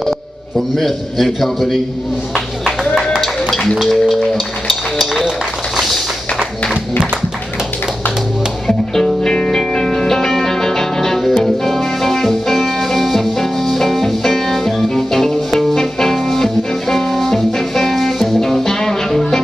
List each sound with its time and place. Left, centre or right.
0.7 s a man's voice: centre
3.4 s music: centre
3.9 s a man's voice: centre
4.6 s music: centre
5.8 s a sound: centre
8.6 s music: centre
11.1 s music: centre